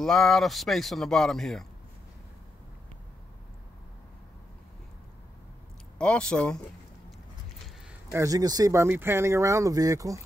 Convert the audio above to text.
Lot of space on the bottom here. Also, as you can see by me panning around the vehicle,